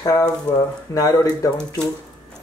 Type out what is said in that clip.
Have narrowed it down to